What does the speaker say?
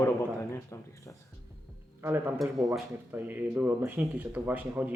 Robota, nie? W tamtych czasach. Ale tam też było właśnie tutaj, były odnośniki, że to właśnie chodzi.